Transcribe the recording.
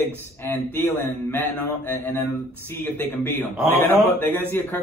And Thielen, man, and then see if they can beat them. They're gonna see a Kirk.